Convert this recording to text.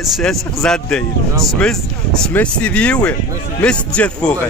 Xzar dayi. Smays tidiwi. Mays teǧǧa tfuxa.